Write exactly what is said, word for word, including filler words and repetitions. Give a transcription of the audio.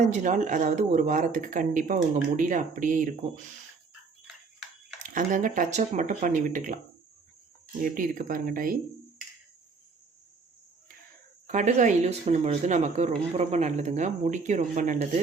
அஞ்சு நாள், அதாவது ஒரு வாரத்துக்கு கண்டிப்பாக உங்கள் முடியில் அப்படியே இருக்கும். அங்கங்கே டச்சப் மட்டும் பண்ணி விட்டுக்கலாம். எப்படி இருக்குது பாருங்கள் டை. கடுகாய் யூஸ் பண்ணும்பொழுது நமக்கு ரொம்ப ரொம்ப நல்லதுங்க, முடிக்கு ரொம்ப நல்லது.